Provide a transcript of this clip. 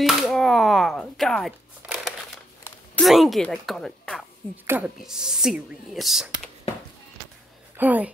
Oh, God. Dang it, I got it out. You gotta be serious. Alright.